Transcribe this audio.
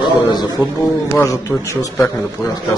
Условия за футбол. Важното е, че успяхме да проведем така.